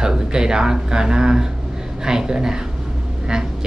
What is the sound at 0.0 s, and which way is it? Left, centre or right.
Speech, centre.